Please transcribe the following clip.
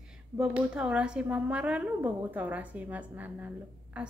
በቦታው ራሴ ማማራለሁ፣ በቦታው ራሴ ማጽናናለሁ።